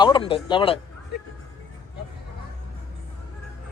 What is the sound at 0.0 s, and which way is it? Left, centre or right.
Speech, centre.